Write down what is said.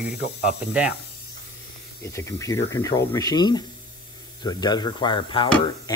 You to go up and down. It's a computer-controlled machine, so it does require power.